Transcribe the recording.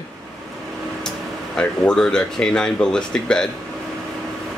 I ordered a K9 ballistic bed.